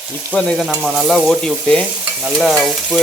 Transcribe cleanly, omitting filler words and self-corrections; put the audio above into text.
இப்போ இதை நம்ம நல்லா ஓட்டி விட்டு நல்லா உப்பு.